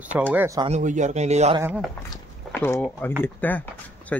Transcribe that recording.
हो गए, सानू भैया और कहीं ले जा रहे हैं हमें, तो अभी देखते हैं।